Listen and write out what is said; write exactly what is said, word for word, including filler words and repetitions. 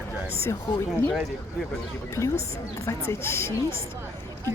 Сьогодні плюс двадцять шість.